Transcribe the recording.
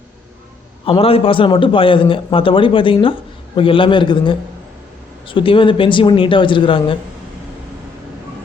அமராவதி பாசனம் மட்டும் பாயாதுங்க. மற்றபடி பார்த்தீங்கன்னா உங்களுக்கு எல்லாமே இருக்குதுங்க. சுற்றியுமே வந்து பென்சிங் பண்ணி நீட்டாக வச்சுருக்குறாங்க.